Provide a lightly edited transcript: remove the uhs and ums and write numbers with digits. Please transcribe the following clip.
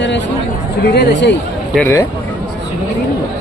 ఏంటిది?